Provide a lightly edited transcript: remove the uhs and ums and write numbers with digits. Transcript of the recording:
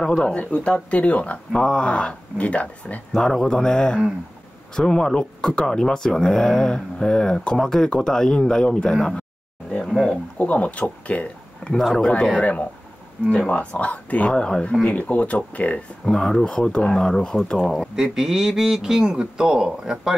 るほど。歌ってるようなギターですね。なるほどね。それもまあロック感ありますよね。細けいことはいいんだよみたいな。でもうここはもう直径。なるほど。ブラインドレモン、ジェファーソンっていう、BB ここ直径です。なるほどなるほど。で BB キングとやっぱり。